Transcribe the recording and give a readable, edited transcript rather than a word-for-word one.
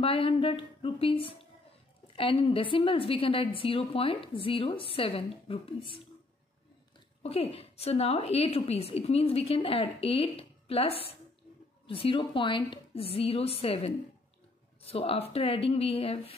By 100 rupees, and in decimals we can write 0.07 rupees. Okay, so now 8 rupees, it means we can add 8 plus 0.07. So after adding we have